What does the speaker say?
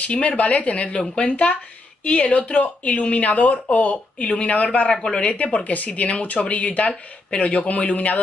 Shimmer, ¿vale? Tenedlo en cuenta. Y el otro iluminador o iluminador barra colorete, porque sí tiene mucho brillo y tal, pero yo como iluminador.